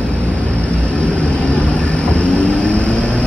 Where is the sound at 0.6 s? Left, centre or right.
Left.